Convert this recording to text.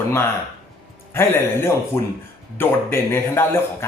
มา ให้หลาย ๆ เรื่องของคุณโดดเด่นในทางด้านเรื่องของการ